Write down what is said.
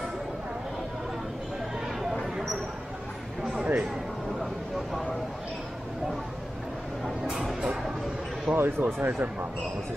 哎，不好意思，我现在在忙啊，我是。